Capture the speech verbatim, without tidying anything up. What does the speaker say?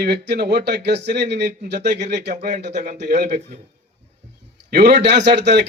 ಈ ವ್ಯಕ್ತಿನ ಓಟ್ ಹಾಕಿ ಗೆಲ್ಸ್ತೀನಿ, ನೀನು ಜೊತೆಗಿರ್ರಿ ಕೆಂಪರಾಯನ್ ಜೊತೆಗೆ ಅಂತ ಹೇಳ್ಬೇಕು ನೀವು. ಇವರು ಡ್ಯಾನ್ಸ್ ಆಡ್ತಾರೆ.